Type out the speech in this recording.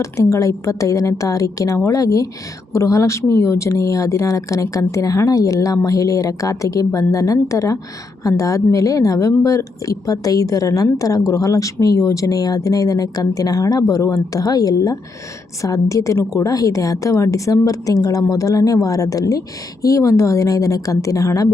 ತಿಂಗಳ 25ನೇ ತಾರೀಕಿನ ಒಳಗೆ ಗೃಹಲಕ್ಷ್ಮಿ ಯೋಜನೆಯ 14ನೇ ಕಂತಿನ ಹಣ ಎಲ್ಲ ಮಹಿಳೆಯರ ಖಾತೆಗೆ ಬಂದ ನಂತರ, ಅದಾದಮೇಲೆ ನವೆಂಬರ್ 25ರ ನಂತರ ಗೃಹಲಕ್ಷ್ಮಿ ಯೋಜನೆಯ 15ನೇ ಕಂತಿನ ಹಣ ಬರುವಂತಹ ಎಲ್ಲ ಸಾಧ್ಯತೆಯೂ ಕೂಡ ಇದೆ. ಅಥವಾ ಡಿಸೆಂಬರ್ ತಿಂಗಳ ಮೊದಲನೇ ವಾರದಲ್ಲಿ ಈ ಒಂದು 15ನೇ ಕಂತಿನ ಹಣ.